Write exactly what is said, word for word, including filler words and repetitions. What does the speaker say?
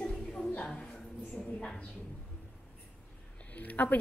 Apa?